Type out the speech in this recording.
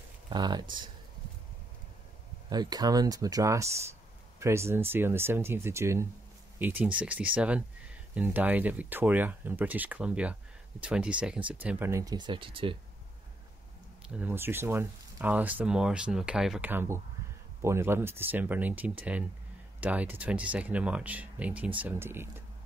At Oudcomand, Madras Presidency on the 17th of June 1867 and died at Victoria in British Columbia the 22nd September 1932. And the most recent one, Alistair Morrison MacIver Campbell, born 11th December 1910, died the 22nd of March 1978.